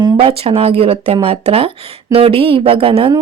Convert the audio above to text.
ತುಂಬ ಚೆನ್ನಾಗಿರುತ್ತೆ ಮಾತ್ರ. ನೋಡಿ, ಇವಾಗ ನಾನು.